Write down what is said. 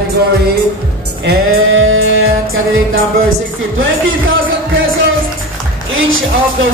Category. And candidate number 60, 20,000 pesos each of the